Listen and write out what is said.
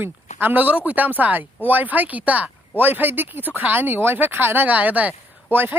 আপনাদেরও কইতাম চাই, ওয়াইফাই কিতা? ওয়াইফাই দি কিছু খায়নি, ওয়াইফাই খায় না গায়ে দেয় ওয়াইফাই।